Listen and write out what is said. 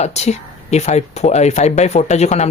পাচ্ছি। এই 5 বাই 4টা যখন আমরা